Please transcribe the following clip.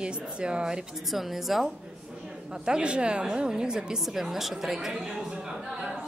Есть репетиционный зал, а также мы у них записываем наши треки.